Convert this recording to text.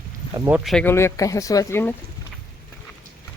આ મોટરસાઇકલ એક કાંઈ હસવા થયું નથી.